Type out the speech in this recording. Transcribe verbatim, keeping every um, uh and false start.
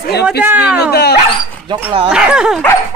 Mo Yung pisngi mo daw. Joke lang.